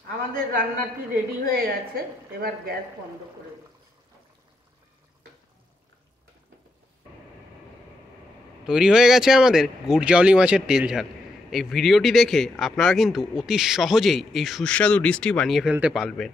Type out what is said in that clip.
আমাদের রান্নাটি রেডি হয়ে গেছে, এবার গ্যাস বন্ধ করে দিচ্ছি। তৈরি হয়ে গেছে আমাদের গুড়জাউলি মাছের তেল ঝাল। এই ভিডিওটি দেখে আপনারা কিন্তু অতি সহজেই এই সুস্বাদু ডিশটি বানিয়ে ফেলতে পারবেন।